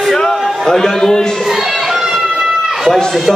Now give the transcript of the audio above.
Okay, boys. Face the